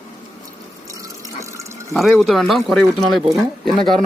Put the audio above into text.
நிறைய ஊற்ற வேண்டாம், குறைய ஊற்றினாலே போதும். என்ன காரணம்?